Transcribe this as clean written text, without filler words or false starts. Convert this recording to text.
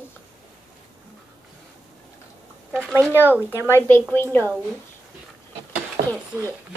That's my nose. That's my big green nose. Can't see it.